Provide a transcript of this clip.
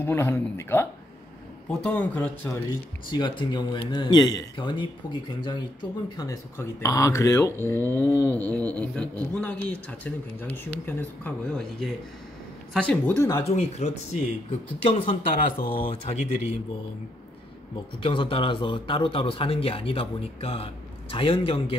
구분을 하는 겁니까? 보통은 그렇죠. 리치 같은 경우에는 변이폭이 굉장히 좁은 편에 속하기 때문에. 아, 그래요? 오, 굉장히 구분하기 자체는 굉장히 쉬운 편에 속하고요. 이게 사실 모든 아종이 그렇지, 그 국경선 따라서 자기들이 뭐 국경선 따라서 따로따로 사는 게 아니다 보니까 자연 경계.